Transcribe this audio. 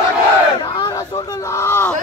या रसूलुल्लाह।